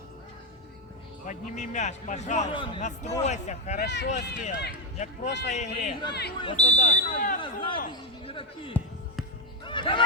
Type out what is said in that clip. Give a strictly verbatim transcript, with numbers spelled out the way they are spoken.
Подними мяч, пожалуйста, настройся, хорошо сделай. Як в прошлой игре. Вот туда. Сзади игроки.